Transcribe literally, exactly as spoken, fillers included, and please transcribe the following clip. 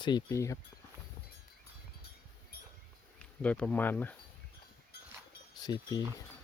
สี่ปีครับ โดยประมาณนะ สี่ปี